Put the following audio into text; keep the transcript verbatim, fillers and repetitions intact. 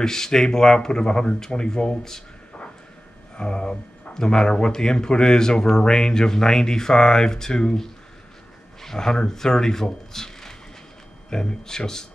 Stable output of a hundred twenty volts, uh, no matter what the input is, over a range of ninety-five to a hundred thirty volts. Then it's just